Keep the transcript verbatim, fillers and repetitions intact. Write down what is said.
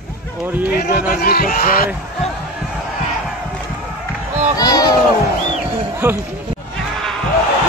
और ये Indian army का ट्राई।